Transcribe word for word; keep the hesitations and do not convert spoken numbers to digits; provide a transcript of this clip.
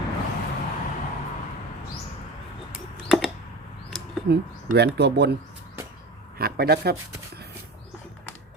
แหวนตัวบน หักไปแล้วครับ